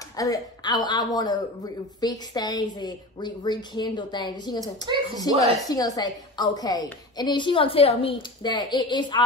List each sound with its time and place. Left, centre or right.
0.1 s a woman's voice: centre